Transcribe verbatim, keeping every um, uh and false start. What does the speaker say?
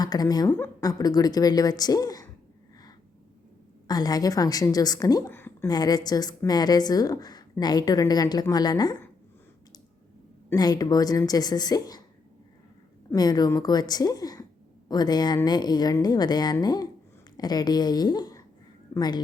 అక్కడ మేము అప్పుడు గుడికి వెళ్ళి వచ్చి అలాగే ఫంక్షన్ చూసుకుని మ్యారేజ్ చూసు మ్యారేజ్ నైట్ రెండు గంటలకు మళ్ళాన నైట్ భోజనం చేసేసి మేము రూముకు వచ్చి ఉదయాన్నే ఇగండి ఉదయాన్నే రెడీ అయ్యి మళ్ళీ.